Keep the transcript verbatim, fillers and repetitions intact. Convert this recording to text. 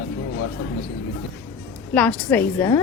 నాకు WhatsApp message పెట్టి. Last సైజా?